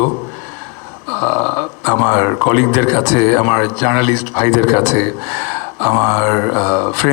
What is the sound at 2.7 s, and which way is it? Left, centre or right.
A man's voice, centre.